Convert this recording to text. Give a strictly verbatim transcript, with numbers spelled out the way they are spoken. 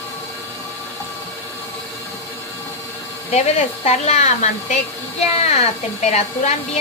Debe de estar la mantequilla a temperatura ambiente.